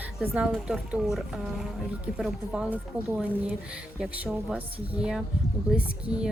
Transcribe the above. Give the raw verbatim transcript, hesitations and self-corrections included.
Зазнали тортур, е, які перебували в полоні, якщо у вас є близькі.